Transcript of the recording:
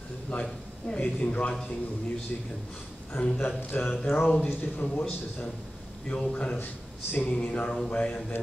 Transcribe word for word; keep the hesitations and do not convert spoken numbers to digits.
Like be it in writing or music, and, and that uh, there are all these different voices, and we all kind of singing in our own way, and then.